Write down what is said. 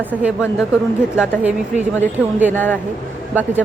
असं हे बंद करून घेतलं. आता हे मी फ्रीजमध्ये ठेवून देणार आहे. बाकीच्या.